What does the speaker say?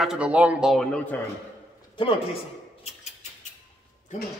After the long ball in no time. Come on, Casey. Come on.